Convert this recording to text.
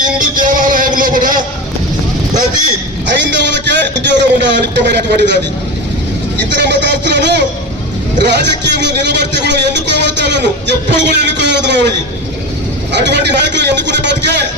హిందూ దేవాలయంలో కూడా ప్రతి హైందవులకే ఉద్యోగం ఉండాలి, ముఖ్యమైనటువంటిది అది. ఇతర మతాస్తులను రాజకీయంలో నిలబడితే కూడా ఎన్నుకోవద్దాలను, ఎప్పుడు కూడా ఎన్నుకోవద్దు మనకి. అటువంటి నాయకులు ఎన్నుకునే బతికే.